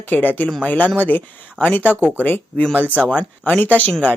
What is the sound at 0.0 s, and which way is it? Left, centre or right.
Speech, left.